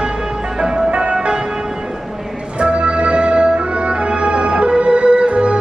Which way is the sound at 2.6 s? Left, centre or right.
Right.